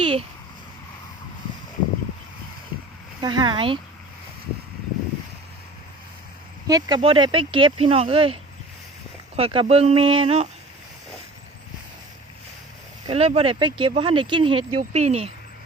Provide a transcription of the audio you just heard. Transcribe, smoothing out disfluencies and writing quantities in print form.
ก็หาย เฮ็ดก็บ่ได้ไปเก็บพี่น้องเอ้ย ข่อยก็เบิ่งแม่เนาะ ก็เลยบ่ได้ไปเก็บบ่ทันได้กินเห็ดอยู่ปีนี้